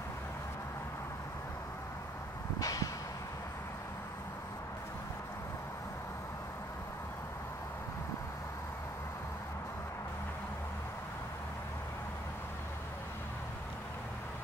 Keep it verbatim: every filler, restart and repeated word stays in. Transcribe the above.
(no speech)